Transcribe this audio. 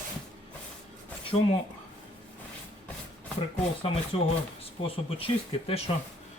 В чому прикол саме цього способу чистки? Те, що